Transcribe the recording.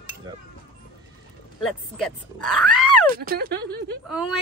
Yep. Let's get... Ah! Oh my.